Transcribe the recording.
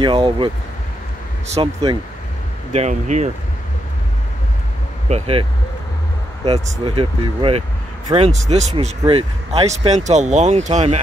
Y'all with something down here. But hey, that's the hippie way. Friends, this was great. I spent a long time.